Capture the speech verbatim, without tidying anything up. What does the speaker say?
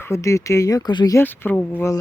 Ходити. Я кажу, я спробувала.